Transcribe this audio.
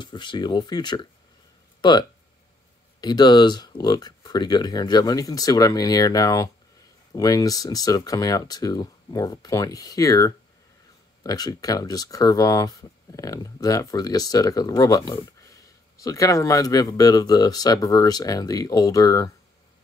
Foreseeable future. But he does look pretty good here in jet mode. You can see what I mean here now. The wings, instead of coming out to more of a point here, actually kind of just curve off, and that for the aesthetic of the robot mode. So it kind of reminds me of a bit of the Cyberverse and the older